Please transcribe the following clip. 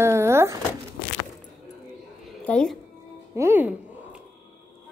Guys.